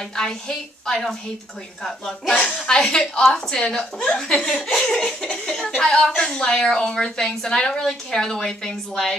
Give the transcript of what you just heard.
I don't hate the clean cut look, but I often layer over things, and I don't really care the way things lay.